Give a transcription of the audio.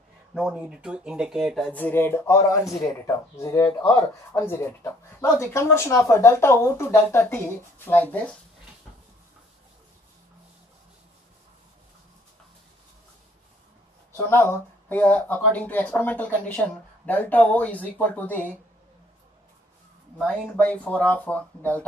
No need to indicate a zeroed or unzeroed term, zeroed or unzeroed term. Now the conversion of delta O to delta T like this. So now here according to experimental condition, delta O is equal to the 9 by 4 of delta.